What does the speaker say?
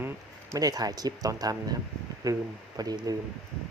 ไม่ได้ถ่ายคลิปตอนทำนะครับ ลืมพอดีลืม